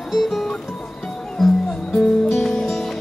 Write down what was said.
(no speech)